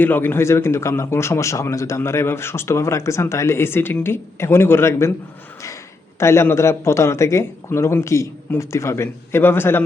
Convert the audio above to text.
Log in হয়ে যাবে, কিন্তু আপনার কোনো সমস্যা হবে না। যদি আপনারা এভাবে সুস্থভাবে রাখতে চান তাহলে এই সেটিংটি এখনই করে রাখবেন, তাহলে আপনারা প্রতারণা থেকে কোনোরকম কি মুক্তি পাবেন। এভাবে চাইলে।